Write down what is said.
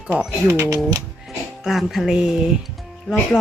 เกาะอยู่ กลางทะเล ร